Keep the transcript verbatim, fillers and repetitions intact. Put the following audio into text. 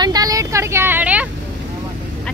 घंटा लेट करके आया रे।